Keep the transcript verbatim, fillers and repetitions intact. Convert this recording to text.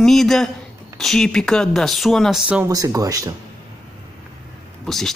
Comida típica da sua nação você gosta? Você